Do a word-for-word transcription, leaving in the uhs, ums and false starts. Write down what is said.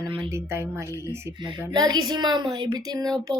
Naman din tayong maiisip na gano'n. Lagi si Mama, every time na pa.